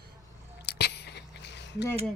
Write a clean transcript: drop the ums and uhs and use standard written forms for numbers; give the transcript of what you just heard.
ଦେ, ଦେ।